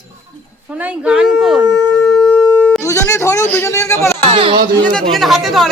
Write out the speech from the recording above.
সোনাই গান কই? দুজনে ধরো, দুজনে দুজনকে বলা, দুজনে দুজনে হাতে ধর।